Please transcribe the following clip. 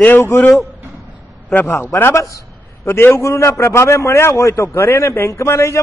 દેવગુરુ પ્રભાવ, બરાબર? તો દેવગુરુના પ્રભાવે મળ્યા હોય તો ઘરે ને બેંકમાં લઈ જવા.